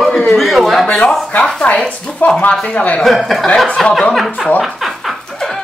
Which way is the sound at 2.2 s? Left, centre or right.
Left.